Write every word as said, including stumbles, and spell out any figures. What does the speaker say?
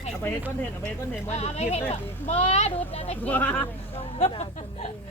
เอาไปให้ก้อนเทนเอาไปให้ก้อนเทนวัน เอาไปเห็นบ่ดูเอาแต่คลิป ช่องแม่ดาวแฟมิลี่.